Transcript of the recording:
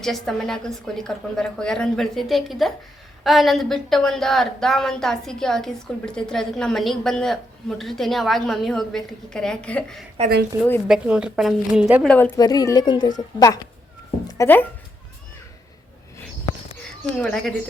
Just ತಮ್ಮನ್ಯಾಗ ಸ್ಕೂಲಿಗೆ ಕರ್ಕೊಂಡು ಬರಕ್ಕೆ ಹೋಗ್ಯಾರ. ನಂದು ಬಿಡ್ತೈತಿ ಆಕಿದ. ನಂದು ಬಿಟ್ಟು ಒಂದು ಅರ್ಧ ಒಂದು ತಾಸಿಗೆ ಆಕಿ ಸ್ಕೂಲ್ ಬಿಡ್ತೈತ್ರಿ. ಅದಕ್ಕೆ ನಾ ಮನೆಗೆ ಬಂದು ಮುಟ್ಟಿರ್ತೇನೆ. ಅವಾಗ ಮಮ್ಮಿ ಹೋಗ್ಬೇಕು ರೀ ಕರ್ಯಾಕ. ಅದೊಂದು ಕ್ಲೂ ಇರ್ಬೇಕು ನೋಡ್ರಪ್ಪ. ನಮ್ಗೆ ಹಿಂದೆ ಬಿಡವಲ್ತು. ಬರ್ರಿ, ಇಲ್ಲೇ ಕುಂತ ಬಾ. ಅದ ಹಿಂಗೆ ಮಾಡಾಕತ್ತೈತ್ರಿ.